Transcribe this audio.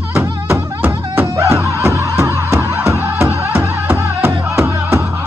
(no speech)